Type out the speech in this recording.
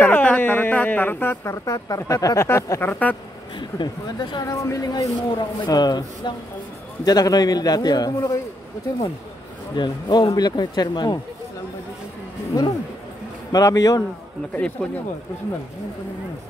Taratat, taratat, taratat, taratat, taratat, taratat, taratat. Maganda sana mamili ngayon, mura kung may budget lang. Diyan ako namimili dati ah. Kumula kay chairman. Diyan. Oh, bumili kay chairman. Oh. Meron. Marami yon. Nakaipon yun. Personal.